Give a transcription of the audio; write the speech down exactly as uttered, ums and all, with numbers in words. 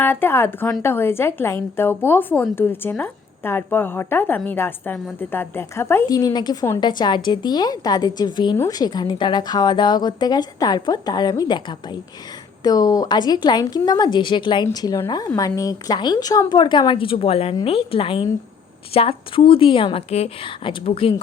দাঁড়াতে আধ ঘন্টা হয়ে যায়, ক্লায়েন্ট তবুও ফোন তুলছে না। তারপর হঠাৎ আমি রাস্তার মধ্যে তার দেখা পাই। তিনি নাকি ফোনটা চার্জে দিয়ে তাদের যে ভেন্যু সেখানে তারা খাওয়া দাওয়া করতে গেছে, তারপর তার আমি দেখা পাই। তো আজকে ক্লায়েন্ট কিন্তু আমার জেসে ক্লায়েন্ট ছিল না, মানে ক্লায়েন্ট সম্পর্কে আমার কিছু বলার নেই, ক্লায়েন্ট যার থ্রু দিয়ে আমাকে আজ বুকিং।